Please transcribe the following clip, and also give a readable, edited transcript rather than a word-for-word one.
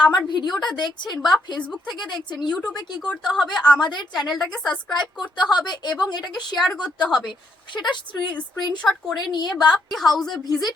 আমার ভিডিওটা দেখছেন বা ফেসবুক থেকে দেখছেন, ইউটিউবে কি করতে হবে, আমাদের চ্যানেলটাকে সাবস্ক্রাইব করতে হবে এবং এটাকে শেয়ার করতে হবে। সেটা স্ক্রিনশট করে নিয়ে বা হাউসে ভিজিট।